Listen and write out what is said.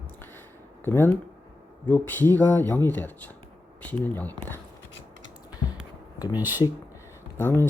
그러면 요 b가 0이 돼야 되죠. B는 0입니다. 그러면 식 남은.